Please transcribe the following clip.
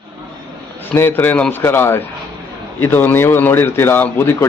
ಸ್ನೇಹಿತರೆ ನಮಸ್ಕಾರ. ಇದು ನೀವು ನೋಡಿರ್ತೀರಾ ಬೂದಿಕೋಟೆ.